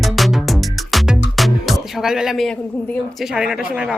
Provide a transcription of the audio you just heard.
সকালবেলা মেয়ে এখন ঘুম থেকে উঠছে 9:30টার সময়।